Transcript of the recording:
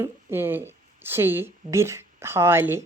Şeyi bir hali.